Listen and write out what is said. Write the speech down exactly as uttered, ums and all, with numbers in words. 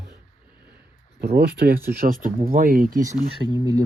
Просто, як це часто буває, якісь лишні міліметри.